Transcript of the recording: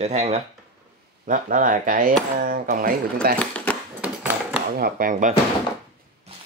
Sợi than nữa. Đó, đó là cái con máy của chúng ta. Bỏ cái hộp qua một bên.